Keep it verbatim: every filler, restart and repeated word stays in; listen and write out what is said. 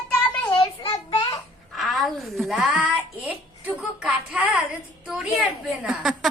আমার হেল্প লাগবে। আল্লাহ, একটুকু কাঁঠাল, এ তো তোরই আসবে না।